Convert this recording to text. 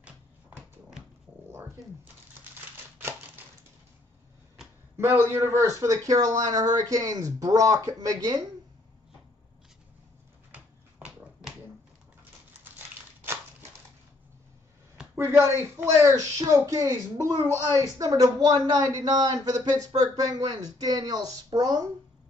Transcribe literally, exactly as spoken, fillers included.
Dylan Larkin. Metal Universe for the Carolina Hurricanes, Brock McGinn. Brock McGinn. We've got a Flair Showcase Blue Ice, number to one ninety-nine for the Pittsburgh Penguins, Daniel Sprong.